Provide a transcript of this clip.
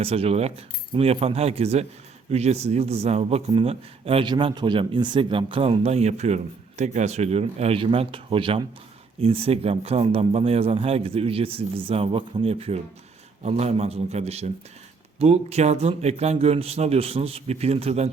Mesaj olarak. Bunu yapan herkese ücretsiz yıldızname bakımını Ercüment Hocam Instagram kanalından yapıyorum. Tekrar söylüyorum. Ercüment Hocam Instagram kanalından bana yazan herkese ücretsiz yıldızname bakımını yapıyorum. Allah'a emanet olun kardeşlerim. Bu kağıdın ekran görüntüsünü alıyorsunuz. Bir printer'dan.